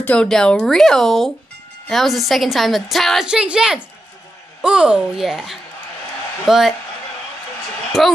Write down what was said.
Del Rio. That was the second time the title has changed hands. Oh, yeah. But, boom.